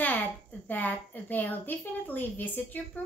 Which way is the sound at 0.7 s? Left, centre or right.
Left.